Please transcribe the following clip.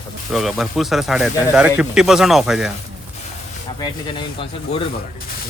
बघा, भरपूर साऱ्या साड्या आहेत, डायरेक्ट 50% ऑफ आहे त्या. हा पैठणीचा नवीन कॉन्सेप्ट, बॉर्डर बघा.